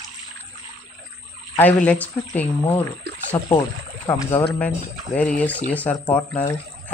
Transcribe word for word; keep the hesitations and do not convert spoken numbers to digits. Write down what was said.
I will expecting more support from government, various C S R partners.